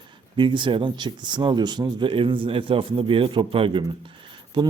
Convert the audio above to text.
Bilgisayardan çıktısını alıyorsunuz ve evinizin etrafında bir yere toprağa gömün. Bunun